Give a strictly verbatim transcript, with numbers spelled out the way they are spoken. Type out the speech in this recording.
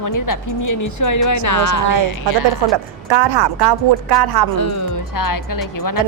วันนี้แบบพี่มีอันนี้ช่วยด้วยนะ ใช่ใช่ อะไรอย่างเงี้ย เขาจะเป็นคนแบบกล้าถามกล้าพูดกล้าทำ เออใช่ก็เลยคิดว่าน่า